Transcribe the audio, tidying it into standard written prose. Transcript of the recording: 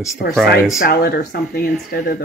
Or side salad or something instead of the